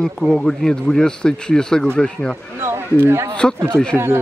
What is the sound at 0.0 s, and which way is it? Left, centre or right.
A man's voice, centre.